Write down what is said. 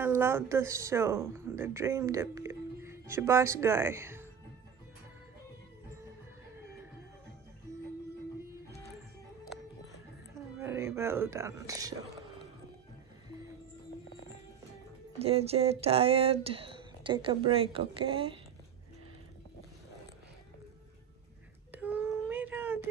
I love this show, The Dream Debut. Subhash Ghai. Very well done show. JJ, tired? Take a break, okay?